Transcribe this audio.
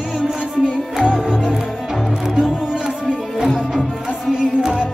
And bless me further. Don't ask me why, don't ask me why.